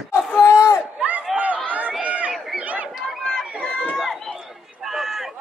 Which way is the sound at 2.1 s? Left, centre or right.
Right.